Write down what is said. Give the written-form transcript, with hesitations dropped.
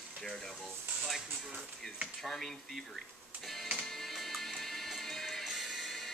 Daredevil. Sly Cooper is charming thievery.